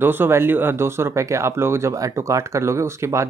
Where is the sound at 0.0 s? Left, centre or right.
Right.